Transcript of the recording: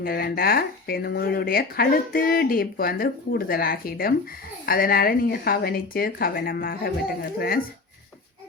வேண்டாம், இப்போ உங்களுடைய கழுத்து டீப் வந்து கூடுதலாகிடும். அதனால் நீங்கள் கவனித்து கவனமாக வெட்டுங்க ஃப்ரெண்ட்ஸ்.